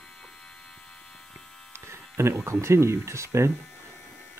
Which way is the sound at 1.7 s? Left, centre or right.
Right.